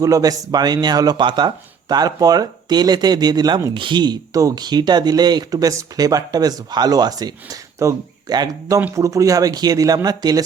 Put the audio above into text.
বেশ বানিয়ে নেওয়া হলো পাতা। তারপর তেলেতে দিয়ে দিলাম ঘি। তো ঘিটা দিলে একটু বেশ ফ্লেভারটা বেশ ভালো আসে। তো একদম পুরোপুরিভাবে ঘিয়ে দিলাম না, তেলের।